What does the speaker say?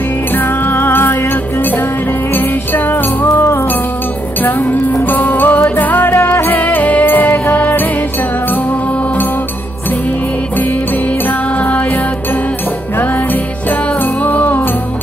Vinayak Ganesh Om Lambodar hey Ganesh Om, Siddhivinayak Ganesh Om.